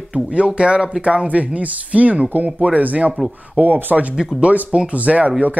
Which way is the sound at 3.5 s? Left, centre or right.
Right.